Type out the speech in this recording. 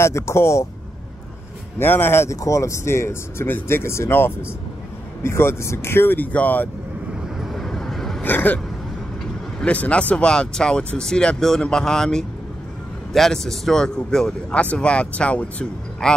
Had to call. Now I had to call upstairs to Miss Dickerson's office because the security guard. Listen, I survived Tower 2. See that building behind me? That is a historical building. I survived Tower 2. I